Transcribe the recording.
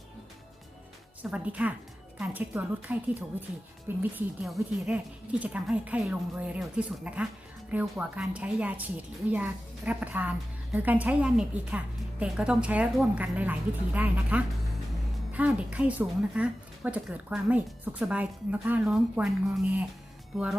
สวัสดีค่ะ การเช็ดตัวลดไข้ที่ถูกวิธีเป็นวิธีเดียววิธีแรกที่จะทำให้ไข้ลงโดยเร็วที่สุดนะคะ เร็วกว่าการใช้ยาฉีดหรือยารับประทาน หรือการใช้ยาเหน็บอีกค่ะ แต่ก็ต้องใช้ร่วมกันหลาย ๆ วิธีได้นะคะ ถ้าเด็กไข้สูงนะคะ ก็จะเกิดความไม่สุขสบายนะคะร้องกวนงอแง ตัว